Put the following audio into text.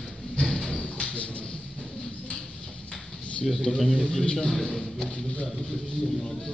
Свет только не выключай.